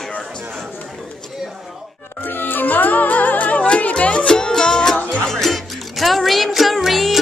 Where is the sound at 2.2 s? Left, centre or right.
Left; by 5.0 s centre.